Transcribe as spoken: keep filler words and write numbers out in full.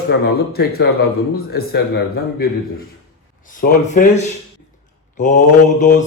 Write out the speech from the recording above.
Alıp tekrarladığımız eserlerden biridir. Solfej, do, do,